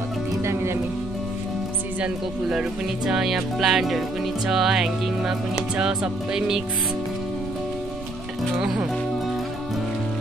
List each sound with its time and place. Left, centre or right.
0.4 s music: right
3.1 s music: centre
8.5 s music: centre